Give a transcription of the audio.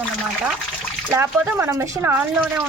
అన్నమాట. లేకపోతే మన మెషిన్ ఆన్లోనే.